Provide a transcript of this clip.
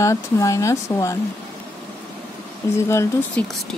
7 minus 1 is equal to 60।